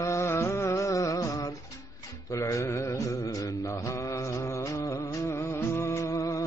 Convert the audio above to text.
طلع النهار.